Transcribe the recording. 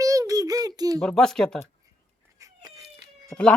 बरं, बस की आता. आता लहान.